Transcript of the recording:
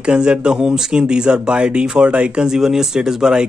Icons at the home screen, these are by default icons. Even your status bar